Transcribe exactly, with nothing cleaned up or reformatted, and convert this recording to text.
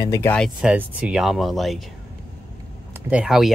And the guy says to Yama, like, that how he